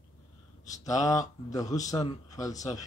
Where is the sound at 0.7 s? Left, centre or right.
Centre.